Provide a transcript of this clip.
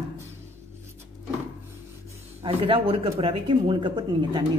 அதுக்கு தான் 1 cup ரவைக்கு 3 cup நீங்கள் தண்ணி.